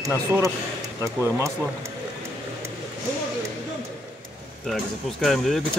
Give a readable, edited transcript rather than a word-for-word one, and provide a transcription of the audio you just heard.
На 40. Такое масло. Так, запускаем двигатель.